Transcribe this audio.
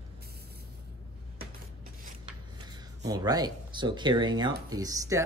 All right, so carrying out these steps.